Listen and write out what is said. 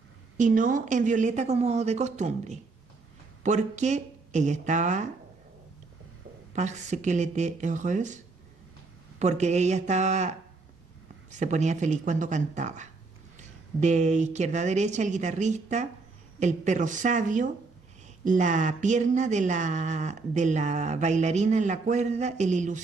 Y no en violeta como de costumbre, porque ella estaba, parce qu'elle était heureuse, porque ella estaba, se ponía feliz cuando cantaba. De izquierda a derecha, el guitarrista, el perro sabio, la pierna de la bailarina en la cuerda, el ilusionista.